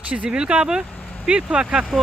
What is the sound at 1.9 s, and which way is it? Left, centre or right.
Speech, centre.